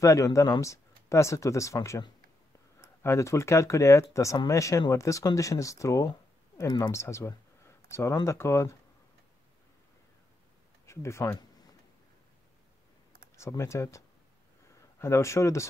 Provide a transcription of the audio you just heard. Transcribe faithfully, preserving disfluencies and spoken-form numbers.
Value in the nums, pass it to this function, and it will calculate the summation where this condition is true in nums as well. So run the code, should be fine. Submit it, and I will show you the